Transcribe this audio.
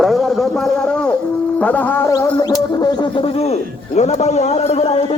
Driver Gopal గారు 16 రౌండ్లు పూర్తి చేసి తిరిగి 86 అడుగుల 5.